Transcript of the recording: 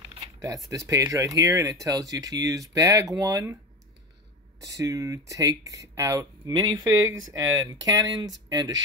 That's this page right here, and it tells you to use bag 1 to take out minifigs and cannons and a